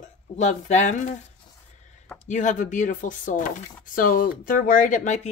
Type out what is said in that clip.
love them. You have a beautiful soul. So they're worried it might be